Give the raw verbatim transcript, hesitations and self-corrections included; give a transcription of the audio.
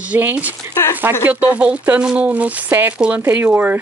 Gente, aqui eu tô voltando no, no século anterior.